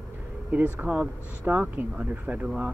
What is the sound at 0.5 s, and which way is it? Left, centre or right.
Speech, centre.